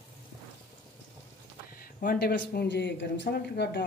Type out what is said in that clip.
1 table spoon ये गरम मसाला डाल।